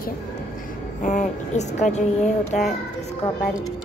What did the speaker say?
And इसका जो ये होता है इसको अपन।